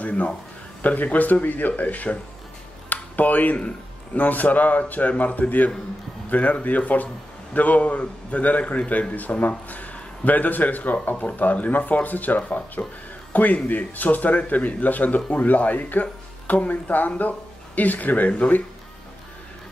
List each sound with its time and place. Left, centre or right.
0.0 s speech: left
2.9 s a sound: left
3.5 s a man's voice: left
4.2 s speech: left